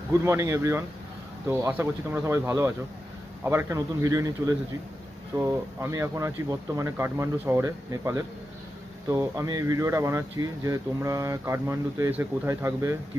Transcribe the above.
Good morning everyone. তো আশা করছি তোমরা সবাই ভালো আছো। আবার একটা নতুন ভিডিও নিয়ে চলে এসেছি। তো আমি এখন আছি বর্তমানে কাঠমান্ডু শহরে, নেপালের। তো আমি এই ভিডিওটা বানাচ্ছি যে তোমরা কাঠমান্ডুতে এসে কোথায় থাকবে, কী।